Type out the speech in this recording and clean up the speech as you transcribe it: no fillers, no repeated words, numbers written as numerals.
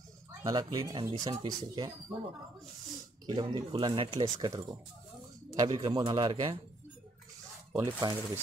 நல்லா clean and decent piece இருக்கு. கீழே வந்து ஃபுல்லாக net less cut இருக்கும். ஃபேப்ரிக் ரொம்ப நல்லா இருக்கு. Only 500 rupees.